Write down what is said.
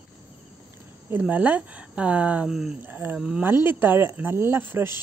இது மேலே மல்லித்தழை நல்லா ஃப்ரெஷ்.